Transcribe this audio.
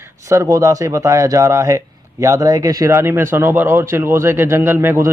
सरगोधा से बताया जा रहा है। याद रहे कि शिरानी में सनोबर और चिलगोजे के जंगल में।